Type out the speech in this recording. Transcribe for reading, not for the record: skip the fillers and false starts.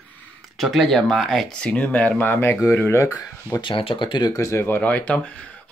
Csak legyen már egyszínű, mert már megőrülök. Bocsánat, csak a törőköző van rajtam.